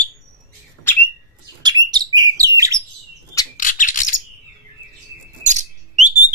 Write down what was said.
(no speech)